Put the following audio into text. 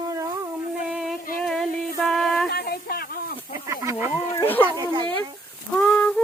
মৰম নেখেলিবা মৰমে।